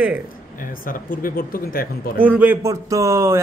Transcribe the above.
Sir পূর্বে পড়তো কিন্তু এখন পড়ে। পূর্বে পড়তো।